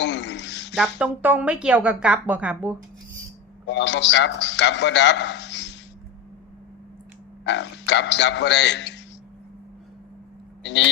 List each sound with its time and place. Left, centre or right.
0.0 s a sound: left
0.8 s a woman's voice: centre
3.7 s a man's voice: left
7.4 s a man's voice: left
10.6 s speech: left